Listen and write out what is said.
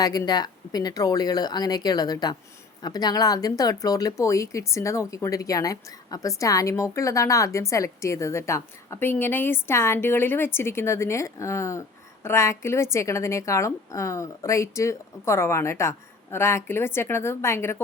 ബാഗിന്റെ പിന്നെ ട്രോളികൾ അങ്ങനെയൊക്കെ ഉള്ളത് കേട്ടോ. അപ്പോൾ ഞങ്ങൾ ആദ്യം തേർഡ് ഫ്ലോറിൽ പോയി കിഡ്സിന്റെ നോക്കിക്കൊണ്ടിരിക്കുകയാണേ. അപ്പോൾ സ്റ്റാനിമോക്കുള്ളതാണ് ആദ്യം സെലക്ട് ചെയ്തത് കേട്ടോ. അപ്പോൾ ഇങ്ങനെ ഈ സ്റ്റാൻഡുകളിൽ വെച്ചിരിക്കുന്നതിന് റാക്കിൽ വെച്ചേക്കണതിനേക്കാളും റേറ്റ് കുറവാണ് കേട്ടോ. റാക്കിൽ വെച്ചേക്കണത് ഭയങ്കര.